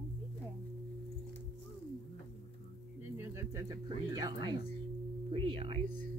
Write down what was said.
Then you got such a pretty eyes. Pretty eyes.